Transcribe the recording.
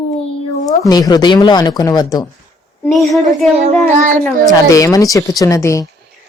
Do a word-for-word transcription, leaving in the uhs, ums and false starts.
నీ హృదయములో అనుకొనవద్దు. నీ హృదయంలో అనుకున్నవద్దు. అదేమని చెప్పుచున్నది?